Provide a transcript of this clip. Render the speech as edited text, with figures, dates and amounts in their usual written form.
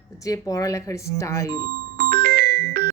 যে পড়ালেখার স্টাইল।